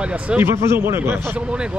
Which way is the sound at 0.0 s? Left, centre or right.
Right.